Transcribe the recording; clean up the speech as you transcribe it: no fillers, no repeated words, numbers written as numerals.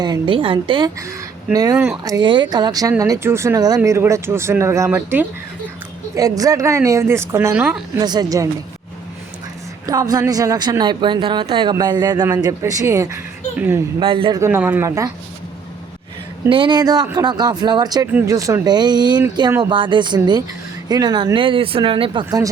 చేయండి. అంటే నేను ఏ కలెక్షన్ అని చూస్తున్నా కదా, మీరు కూడా చూస్తున్నారు కాబట్టి ఎగ్జాక్ట్గా నేను ఏవి తీసుకున్నానో మెసేజ్ చేయండి. టాప్స్ అన్నీ సెలక్షన్ అయిపోయిన తర్వాత ఇక బయలుదేరదామని చెప్పేసి బయలుదేరుతున్నాం అనమాట. నేనేదో అక్కడ ఒక ఫ్లవర్ చెట్టుని చూస్తుంటే ఈయనకేమో బాధేసింది, ఈయన నన్నే తీస్తున్నాడని పక్కన.